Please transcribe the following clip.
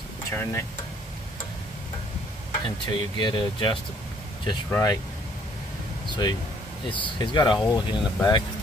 Turn it until you get it adjusted just right. So he's got a hole here in the back.